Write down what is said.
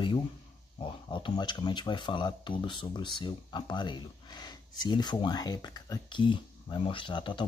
Ó, automaticamente vai falar tudo sobre o seu aparelho. Se ele for uma réplica, aqui vai mostrar totalmente.